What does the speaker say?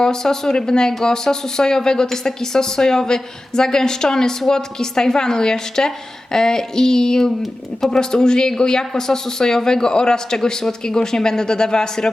Sosu rybnego, sosu sojowego, to jest taki sos sojowy zagęszczony, słodki z Tajwanu jeszcze i po prostu użyję go jako sosu sojowego oraz czegoś słodkiego, już nie będę dodawała syropu.